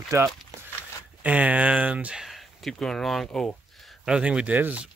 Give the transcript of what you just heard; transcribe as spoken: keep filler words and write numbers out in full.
Up and keep going along. Oh, another thing we did is